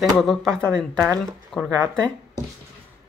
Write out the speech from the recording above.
Tengo dos pastas dental Colgate.